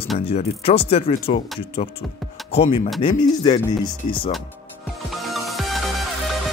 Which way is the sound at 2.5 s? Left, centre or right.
Left.